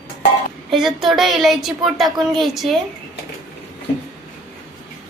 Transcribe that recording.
ह्याच्यात थोडं इलायची पूड टाकून घ्यायची आहे.